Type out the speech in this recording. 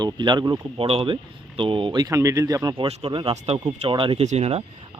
তো পিলারগুলো খুব বড় হবে। তো ওইখান মিডিল দিয়ে আপনারা প্রবেশ করবেন। রাস্তাও খুব চওড়া রেখেছে এনারা।